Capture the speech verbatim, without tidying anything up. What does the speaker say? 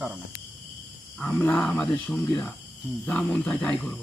কারণে? আমরা আমাদের সঙ্গীরা যা মন চায় তাই করবো।